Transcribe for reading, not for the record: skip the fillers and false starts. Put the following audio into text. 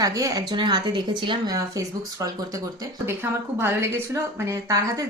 আগে একজনের হাতে দেখেছিলাম ফেসবুক স্ক্রল করতে করতে, তো দেখে আমার খুব ভালো লেগেছিল, মানে তার হাতে।